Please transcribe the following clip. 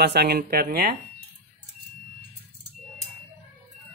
Pasangin pernya.